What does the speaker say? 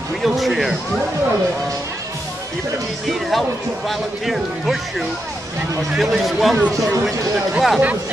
Wheelchair. Even if you need help from a volunteer to push you, Achilles welcomes you into the club.